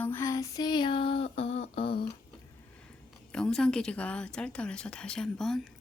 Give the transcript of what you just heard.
안녕하세요. 영상 길이가 짧다 그래서 다시 한번.